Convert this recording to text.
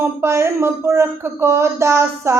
परम पुरख को दासा।